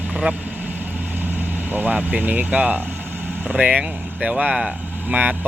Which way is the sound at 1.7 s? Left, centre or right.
Right.